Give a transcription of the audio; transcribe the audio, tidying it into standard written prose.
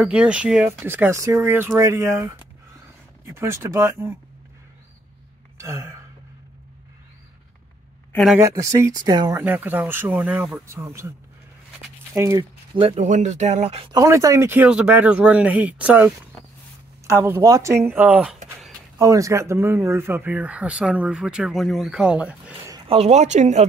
Gearshift. It's got Sirius radio. You push the button. And I got the seats down right now because I was showing Albert something. And you let the windows down. The only thing that kills the battery is running the heat. So I was watching, oh, and it's got the moon roof up here, or sunroof, whichever one you want to call it. I was watching a